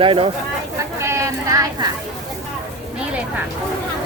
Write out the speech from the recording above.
ได้เนาะ สแกนได้ค่ะ นี่เลยค่ะ